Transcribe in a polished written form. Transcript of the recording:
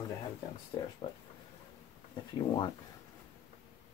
To have it downstairs, but if you want.